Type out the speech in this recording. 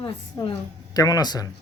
আসসালাম। কেমন আছেন?